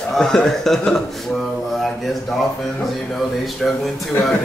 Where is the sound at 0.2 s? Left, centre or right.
Centre.